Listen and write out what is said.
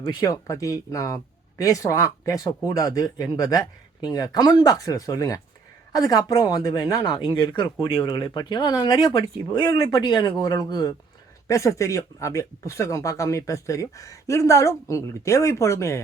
விஷயம் பற்றி நான் பேசலாம், பேசக்கூடாது என்பதை நீங்கள் கமெண்ட் பாக்ஸில் சொல்லுங்கள். அதுக்கப்புறம் வந்து வேணால் நான் இங்கே இருக்கக்கூடியவர்களை பற்றியெல்லாம் நான் நிறைய படித்து, இவர்களை பற்றி எனக்கு ஓரளவுக்கு பேச தெரியும். அப்படியே புஸ்தகம் பார்க்காம பேச தெரியும். இருந்தாலும் உங்களுக்கு தேவைப்படுமே.